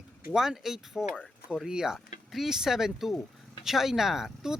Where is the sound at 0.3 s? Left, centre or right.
Centre.